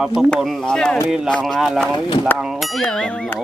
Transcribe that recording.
Pupun along li long, along li long.